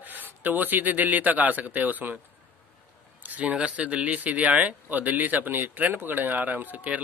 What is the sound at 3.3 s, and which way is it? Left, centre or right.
Speech, right.